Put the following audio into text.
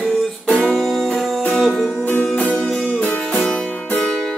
Os povos.